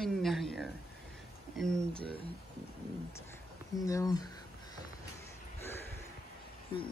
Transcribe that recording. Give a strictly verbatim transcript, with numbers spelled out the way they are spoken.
Here and uh, no.